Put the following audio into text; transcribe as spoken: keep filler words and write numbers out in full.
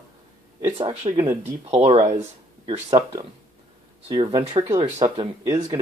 It's actually gonna depolarize your septum. So your ventricular septum is gonna